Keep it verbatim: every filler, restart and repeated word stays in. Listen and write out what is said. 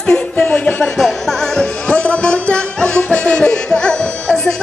Te voy a perdonar, otro amor ya ocupa tu lugar. Ese